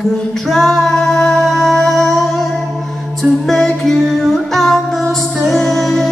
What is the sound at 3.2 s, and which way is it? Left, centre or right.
Music, centre.